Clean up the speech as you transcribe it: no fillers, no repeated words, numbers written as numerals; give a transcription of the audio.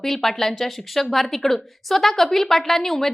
कपिल पाटलांच्या शिक्षक भारतीकडून स्वतः कपिल पाटलांनी.